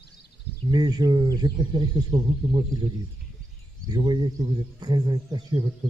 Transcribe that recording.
Mais j'ai préféré que ce soit vous que moi qui le dise. Je voyais que vous êtes très attaché à votre